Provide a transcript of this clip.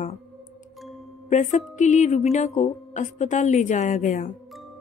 प्रसव के लिए रुबीना को अस्पताल ले जाया गया।